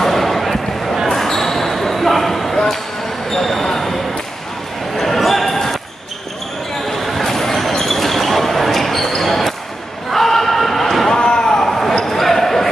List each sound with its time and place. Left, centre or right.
0.0 s basketball bounce: centre
4.9 s basketball bounce: centre
6.9 s basketball bounce: centre
10.1 s a sound: centre
11.1 s slam: left
12.0 s basketball bounce: centre